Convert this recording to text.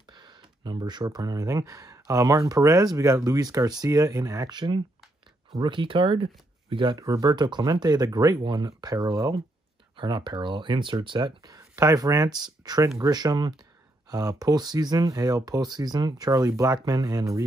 number, short print or anything. Martin Perez. We got Luis Garcia in action. Rookie card. We got Roberto Clemente, the great one, parallel. Or not parallel, insert set. Ty France, Trent Grisham, postseason, AL postseason. Charlie Blackmon and